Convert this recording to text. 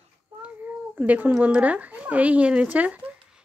দেখুন বন্ধুরা, এই এনেছে।